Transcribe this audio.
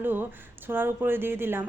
ছোলার উপরে দিয়ে দিলাম।